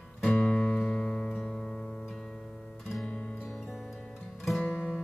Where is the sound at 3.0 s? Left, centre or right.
Left.